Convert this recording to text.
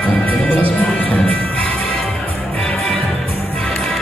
Nah, 15 menit.